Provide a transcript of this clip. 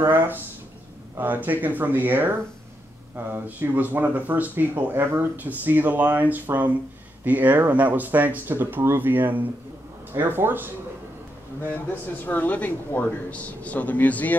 Photographs taken from the air. She was one of the first people ever to see the lines from the air, and that was thanks to the Peruvian Air Force. And then this is her living quarters. So the museum.